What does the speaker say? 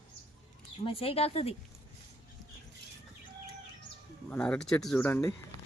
మరి చేయగలుగుతుంది. మన అరటి చెట్టు చూడండి.